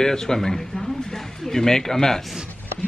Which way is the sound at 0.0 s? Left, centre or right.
Centre.